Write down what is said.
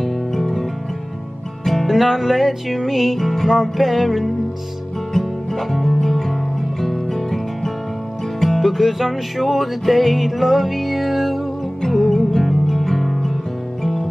And I'd let you meet my parents, because I'm sure that they'd love you.